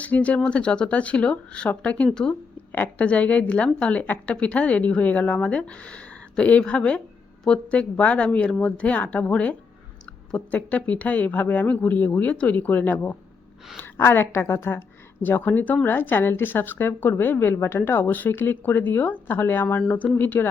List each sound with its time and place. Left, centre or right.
0.0 s a woman's voice: centre